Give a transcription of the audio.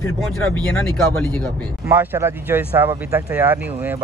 फिर पहुंचना भी है ना निकाह वाली जगह पे। माशाल्लाह जी चौधरी साहब अभी तक तैयार नहीं हुए हैं।